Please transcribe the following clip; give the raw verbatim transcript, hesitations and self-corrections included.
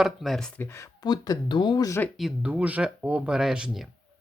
Партнерстві. Будьте дуже і дуже обережні.